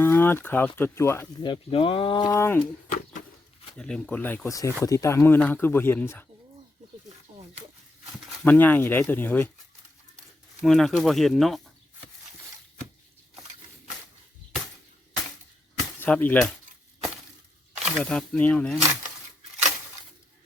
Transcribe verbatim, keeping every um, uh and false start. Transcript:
ดขาวจั่วๆอีกแล้วพี่น้อง อย่าลืมกดไลค์กดแชร์กดติดตามมือนะคือบ่เห็นซะ โอ้ยมันคือสิอ่อนแท้ มันใหญ่ได้ตัวนี้เฮ้ย มือนะคือบ่เห็นเนาะ ชับอีกเลย กระทับแนวแล้ว